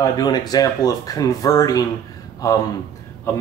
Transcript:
Do an example of converting a